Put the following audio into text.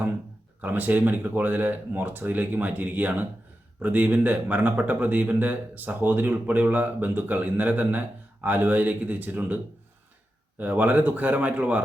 Kalamassery medical കോളേജിലെ മോർച്ചറിയിലേക്ക് മാറ്റിയിരിക്കുകയാണ്. മരണപ്പെട്ട പ്രദീപിന്റെ സഹോദരി ഉൾപ്പെടെയുള്ള ബന്ധുക്കൾ ഇന്നലെ തന്നെ ആലുവയിലേക്ക് തിരിച്ചിട്ടുണ്ട്. വളരെ ദുഃഖകരമായിട്ടുള്ള വാർത്ത.